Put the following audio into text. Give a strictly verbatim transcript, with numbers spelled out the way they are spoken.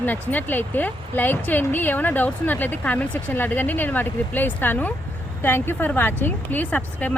నచ్చినట్లయితే లైక్ చేయండి. ఏమైనా డౌట్స్ ఉన్నట్లయితే కామెంట్ సెక్షన్లో అడగండి, నేను వాటికి రిప్లై ఇస్తాను. Thank you for watching. Please subscribe.